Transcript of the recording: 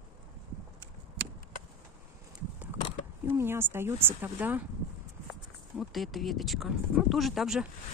Так, и у меня остается тогда вот эта веточка. Ну, тоже так же.